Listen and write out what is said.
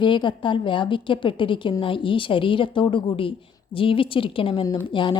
വിവേകത്താൽ വ്യാപിക്കപ്പെട്ടിരിക്കുന്ന ഈ ശരീരത്തോടുകൂടി ജീവിച്ചിരിക്കണമെന്നും ഞാൻ.